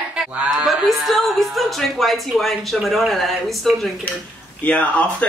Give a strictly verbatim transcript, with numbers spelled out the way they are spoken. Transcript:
Wow. But we still we still drink white tea wine, Shama, I don't wanna lie. We still drink it. Yeah, after.